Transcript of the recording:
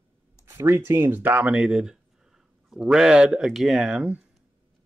Three teams dominated. Red again.